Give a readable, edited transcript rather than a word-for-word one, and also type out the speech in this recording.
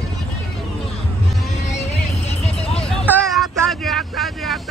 Hey, Atadwe, Atadwe.